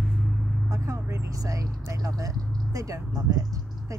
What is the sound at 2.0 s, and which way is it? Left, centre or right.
Speech, right.